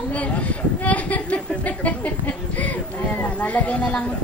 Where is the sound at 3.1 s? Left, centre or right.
Left.